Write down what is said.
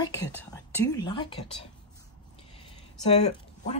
Like it. I do like it. So what